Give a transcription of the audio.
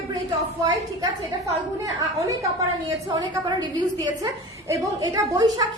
Favourite off white, ঠিক আছে? এটা ফাল্গুনে অনেক আপারা নিয়েছে, অনেক আপারা রিভিউজ দিয়েছে এবং এটা বৈশাখী।